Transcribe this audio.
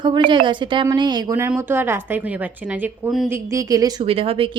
খবর জায়গা, সেটা মানে এগোনোর মতো আর রাস্তায় খুঁজে পাচ্ছি না যে কোন দিক দিয়ে গেলে সুবিধা হবে কি।